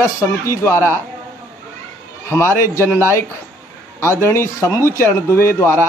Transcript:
समिति द्वारा हमारे जननायक आदरणीय शंभूचरण दुबे द्वारा।